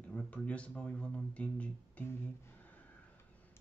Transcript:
Reproducible even on Thingy.